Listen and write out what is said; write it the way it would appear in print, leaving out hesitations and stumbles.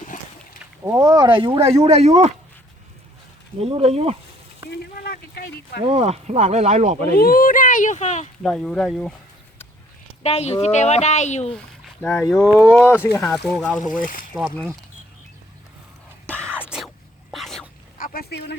โอ้ได้อยู่ได้อยู่ได้อยู่ได้อยู่ได้อยู่ เห็นว่าลากใกล้ๆดีกว่า โอ้ลากหลายๆรอบก็ได้อยู่ อู้ได้อยู่ค่ะ ได้อยู่ได้อยู่ ได้อยู่ที่แปลว่าได้อยู่ ได้อยู่สี่หาตัวก็เอาเถอะเว้ยรอบหนึ่ง เอาปลาซิวนะ